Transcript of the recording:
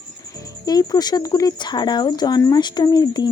এই প্রসাদগুলি ছাড়াও জন্মাষ্টমীর দিন।